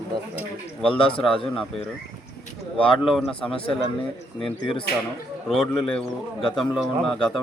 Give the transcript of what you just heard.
వల్దాస్ రాజు నా పేరు. వార్డులో ఉన్న సమస్యలన్నీ నేను తీరుస్తాను. రోడ్లు లేవు. గతంలో.